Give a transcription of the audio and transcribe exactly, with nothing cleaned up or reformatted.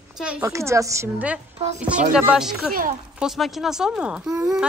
Bakacağız şimdi. İçinde başka. Post makinesi o mu?